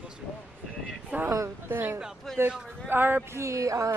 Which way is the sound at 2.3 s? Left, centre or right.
Centre.